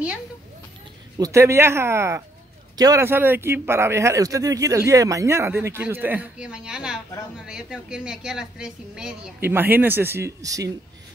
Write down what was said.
Usted viaja, ¿qué hora sale de aquí para viajar? Usted tiene que ir el día de mañana, tiene que ir usted. Yo tengo que ir mañana, yo tengo que irme aquí a las 3:30. Imagínese si.